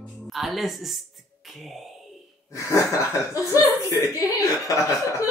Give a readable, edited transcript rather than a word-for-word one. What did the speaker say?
Alles ist gay. Alles ist gay.